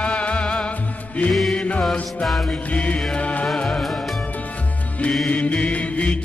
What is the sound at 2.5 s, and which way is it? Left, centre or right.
Music, left.